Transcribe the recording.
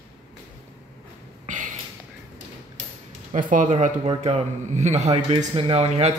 My father had to work out in my basement now, and he had to